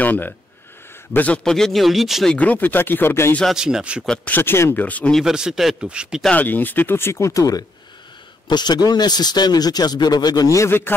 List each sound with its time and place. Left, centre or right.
0.0 s speech: left
1.4 s speech: centre
2.3 s speech: left
3.5 s speech: centre
4.2 s speech: left
5.2 s speech: centre
6.3 s speech: left
8.5 s a man's voice: left
10.7 s speech: left